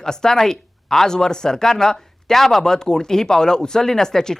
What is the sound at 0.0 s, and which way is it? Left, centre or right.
Speech, left.